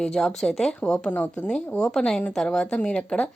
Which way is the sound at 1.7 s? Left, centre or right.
Centre.